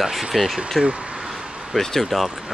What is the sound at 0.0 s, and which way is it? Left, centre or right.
Speech, centre.